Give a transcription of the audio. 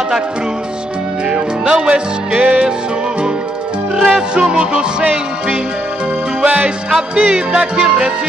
Da cruz, eu não esqueço. Resumo do sem fim, tu és a vida que resiste.